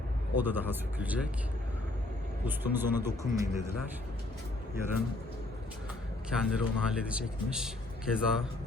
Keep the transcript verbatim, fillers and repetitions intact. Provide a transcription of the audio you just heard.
O da daha sökülecek. Ustamız ona dokunmayın dediler. Yarın kendileri onu halledecekmiş. Keza.